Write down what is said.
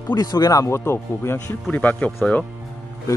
뿌리 속에는 아무것도 없고 그냥 실뿌리밖에 없어요.